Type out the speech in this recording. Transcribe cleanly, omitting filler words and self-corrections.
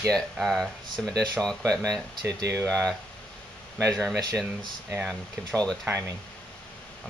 Get some additional equipment to do measure emissions and control the timing.